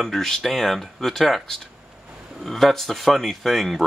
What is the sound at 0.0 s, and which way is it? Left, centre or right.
Speech, centre.